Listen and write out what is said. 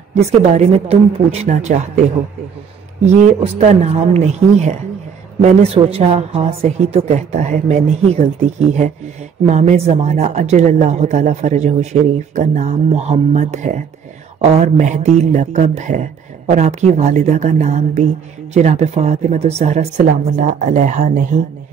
जिसके बारे में तुम पूछना चाहते हो, ये उसका नाम नहीं है। मैंने सोचा हाँ सही तो कहता है, मैंने ही गलती की है। इमाम ज़माना अज्जलल्लाहु ताला फ़रजहु शरीफ का नाम मोहम्मद है और मेहदी लक़ब है, और आपकी वालिदा का नाम भी जनाब फ़ातिमा ज़हरा सलामुल्लाह अलैहा नहीं।